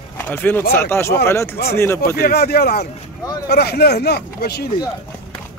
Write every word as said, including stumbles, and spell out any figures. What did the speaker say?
ألفين وتسعطاش وقيلا ثلاث سنين با دريس. وفي غادي العربي راه حنا هنا ماشي ليه.